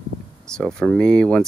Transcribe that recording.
So for me, once